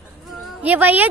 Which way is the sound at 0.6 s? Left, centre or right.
Right.